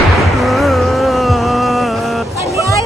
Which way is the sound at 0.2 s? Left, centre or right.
Centre.